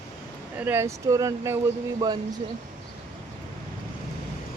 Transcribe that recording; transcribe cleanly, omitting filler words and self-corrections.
Restaurant ને એવું બધું બી બંધ છે.